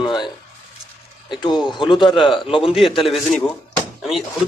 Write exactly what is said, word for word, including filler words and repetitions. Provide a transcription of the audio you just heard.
একটু হলুদ আর লবণ দিয়ে তেলে ভেজে নিব। আমি হলুদ।